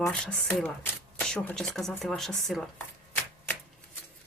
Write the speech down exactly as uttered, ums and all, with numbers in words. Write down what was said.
Ваша сила. Що хоче сказати ваша сила?